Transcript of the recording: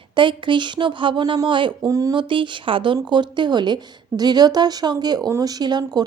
তাই কৃষ্ণ ভাবনাময় উন্নতি সাধন করতে হলে দৃঢ়তার সঙ্গে অনুশীলন।